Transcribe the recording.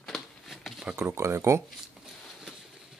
밖으로 꺼내고.